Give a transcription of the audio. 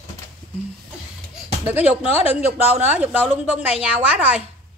Đừng có dục nữa, đừng dục đồ nữa, dục đồ lung tung đầy nhà quá rồi.